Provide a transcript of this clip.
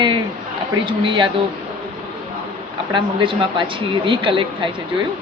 આપણી જૂની યાદો આપણા મગજમાં પાછી રીકલેક્ટ થાય છે, જોયું?